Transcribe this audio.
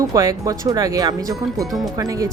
কয়েক বছর আগে আমি যখন প্রথম ওখানে গেছি।